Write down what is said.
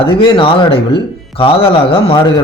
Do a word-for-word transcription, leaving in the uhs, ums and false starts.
அதுவே நாளடைவில் காதலாக மாறுகிறது.